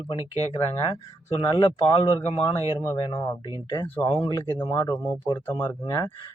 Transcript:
பண்ணி கேட்குறாங்க. ஸோ நல்ல பால் வர்க்கமான எருமை வேணும் அப்படின்ட்டு. ஸோ அவங்களுக்கு இந்த மாடு ரொம்ப பொருத்தமாக இருக்குங்க.